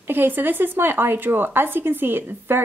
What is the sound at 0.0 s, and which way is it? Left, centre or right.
Speech, right.